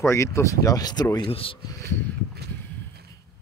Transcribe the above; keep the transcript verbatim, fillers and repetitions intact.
Jueguitos ya destruidos.